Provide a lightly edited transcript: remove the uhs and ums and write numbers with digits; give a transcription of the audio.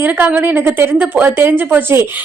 இருக்காங்கன்னு எனக்கு தெரிஞ்சு போச்சு.